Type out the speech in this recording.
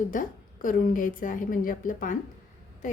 सुद्धा करून घ्यायचं आहे, म्हणजे आपलं पान.